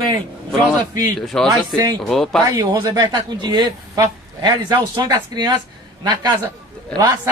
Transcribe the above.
Josa Filho, mais 100. Opa. Aí, o Rosenberg tá com dinheiro para realizar o sonho das crianças na casa lá.